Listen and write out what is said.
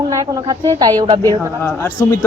না এখনো খাচ্ছে, তাই ওরা বেরোতে পারছে না। আর সুমিত।